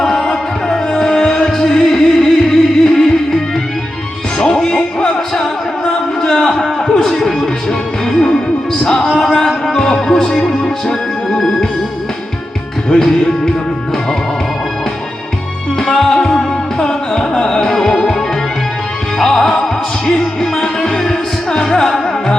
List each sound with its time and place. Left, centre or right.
0.0 s music: centre
4.4 s music: left
5.3 s music: centre
8.8 s music: left
12.9 s music: centre
15.9 s music: centre
19.2 s music: centre